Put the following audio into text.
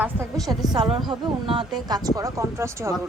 কাজ থাকবে, সাথে সালোয়ার হবে, ওড়নাতে কাজ করা, কন্ট্রাস্টে হবে।